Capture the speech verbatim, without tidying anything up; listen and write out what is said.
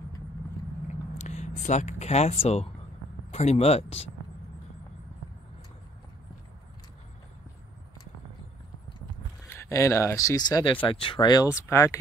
It's like a castle, pretty much. And uh, she said there's like trails back